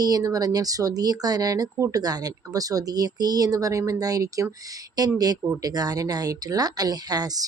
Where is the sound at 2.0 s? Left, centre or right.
Right.